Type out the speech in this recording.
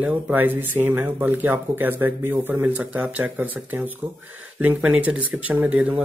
है और प्राइस भी सेम है, बल्कि आपको कैशबैक भी ऑफर मिल सकता है, आप चेक कर सकते हैं उसको। लिंक मैं नीचे डिस्क्रिप्शन में दे दूंगा।